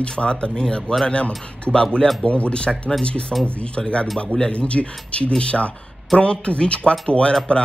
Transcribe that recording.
De falar também agora, né, mano, que o bagulho é bom. Vou deixar aqui na descrição o vídeo, tá ligado? O bagulho, além de te deixar pronto 24 horas